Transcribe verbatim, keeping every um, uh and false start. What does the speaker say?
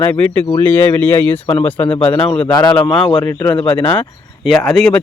வீட்டுக்கு உள்ளேயே வெளியே யூஸ் பண்ணும் பட்சத்தில் வந்து பார்த்தீங்கன்னா உங்களுக்கு தாராளமாக ஒரு லிட்டர் வந்து பார்த்தீங்கன்னா அதிகபட்ச.